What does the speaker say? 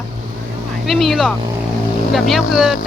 ไม่มีหรอก แบบนี้คือ